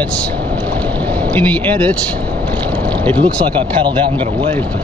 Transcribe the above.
In the edit, it looks like I paddled out and got a wave, but